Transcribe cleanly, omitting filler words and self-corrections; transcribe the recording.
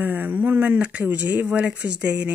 مور ما نقي وجهي، voilà كيفاش دايرين.